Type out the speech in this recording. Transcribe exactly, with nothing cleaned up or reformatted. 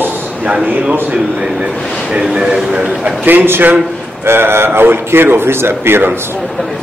يعني إيه loss ال attention أو ال care of his appearance؟